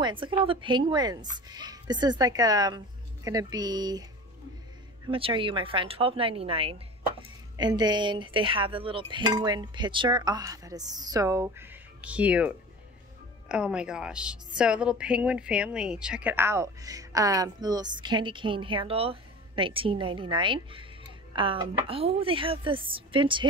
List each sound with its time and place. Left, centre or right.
0.0 s a woman's voice: centre
5.0 s a woman's voice: centre